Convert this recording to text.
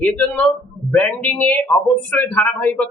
এজন্য ব্র্যান্ডিং এ অবশ্যই ধারাবাহিকতা।